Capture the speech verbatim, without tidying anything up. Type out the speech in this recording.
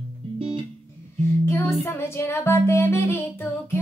क्यों समझे ना बातें मेरी तू, क्यों।